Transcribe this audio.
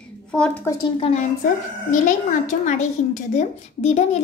Fourth கொஸ்டினுக்கான answer நிலை மாற்றம் அடைகின்றது. திடநிலை.